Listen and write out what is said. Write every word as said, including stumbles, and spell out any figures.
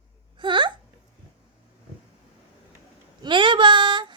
Ha? Merhaba.